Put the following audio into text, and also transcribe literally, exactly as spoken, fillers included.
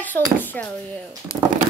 To show you.